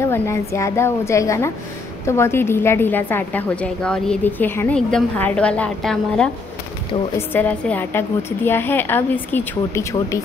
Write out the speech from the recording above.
वरना ज़्यादा हो जाएगा ना तो बहुत ही ढीला ढीला सा आटा हो जाएगा। और ये देखिए है ना एकदम हार्ड वाला आटा हमारा। तो इस तरह से आटा गूँथ दिया है। अब इसकी छोटी छोटी